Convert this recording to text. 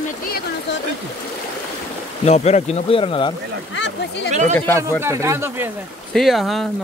Metía con nosotros. No, pero aquí no pudiera nadar. Ah, pues sí, porque está fuerte el río. Sí, ajá. No.